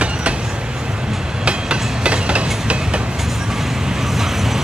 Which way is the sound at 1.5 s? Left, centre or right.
Right.